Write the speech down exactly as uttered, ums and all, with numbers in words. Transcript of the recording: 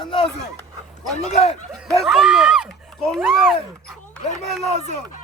Lazım. Kolunu ver. Ver kolunu. Kolunu ver. Vermen lazım.